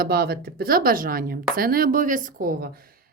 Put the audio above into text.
Добавити за бажанням, це не обов'язково.